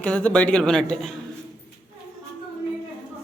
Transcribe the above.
కింద బయటికి వెళ్ళిపోయినట్టే.